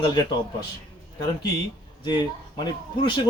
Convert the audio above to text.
বাঙালির একটা অভ্যাস। কারণ কি যে মানে পুরুষের।